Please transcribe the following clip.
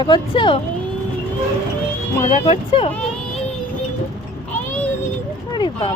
করছো? মজা করছো? আরে বাবা।